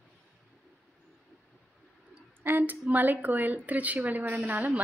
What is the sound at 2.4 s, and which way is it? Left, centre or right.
A woman's voice, right.